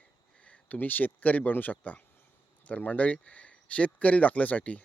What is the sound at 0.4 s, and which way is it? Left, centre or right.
Speech, left.